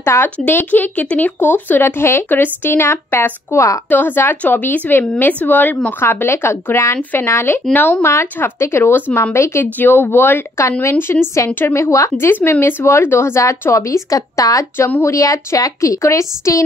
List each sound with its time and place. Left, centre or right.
0.0 s speech: left
3.5 s a woman's voice: left
3.9 s speech: left
7.0 s speech: left
7.2 s speech: left
7.7 s speech: left
8.1 s speech: left
9.8 s speech: left
12.3 s a woman's voice: left